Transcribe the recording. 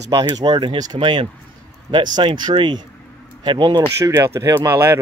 By his word and his command. That same tree had one little shootout that held my ladder.